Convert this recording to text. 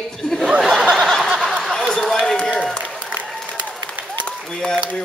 I was arriving here. We